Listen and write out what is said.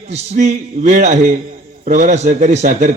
तिसरी वेळ आहे प्रवरा सहकारी साखर.